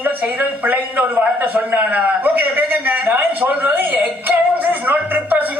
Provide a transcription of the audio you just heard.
செய்தது பிள்ளைன்ற ஒரு வார்த்தை சொன்னானா? ஓகே, என்ன? நான் சொல்றது accounts is not representing.